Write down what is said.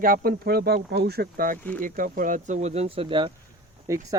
की आपण फळबाग पाहू शकता की एका फळाचं वजन सध्या एक.